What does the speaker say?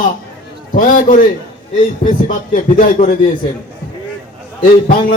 দয়া করে এই ফেসিবাদকে বিদায় করে দিয়েছেন। এই বাংলা।